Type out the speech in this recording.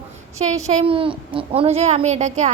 সেই অনুযায়ী আমি এটাকে।